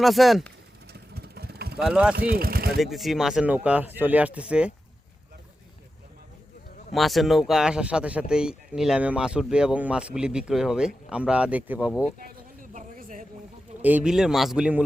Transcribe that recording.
আছেন? ভালো আছি। আমরা দেখতেছি মাছের নৌকা চলে আসতেছে। মাছের নৌকা আসার সাথে সাথেই নিলামে মাছ উঠবে এবং মাছগুলি বিক্রয় হবে। আমরা দেখতে পাবো এই বিলের মাছগুলি।